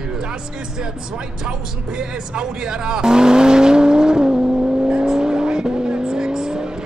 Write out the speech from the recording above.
Das ist der 2000 PS Audi R8. 106.